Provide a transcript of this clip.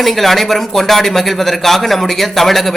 நீங்கள் அனைவரும் கொண்டாடி மகிழ்வதற்காக நம்முடைய தமிழக.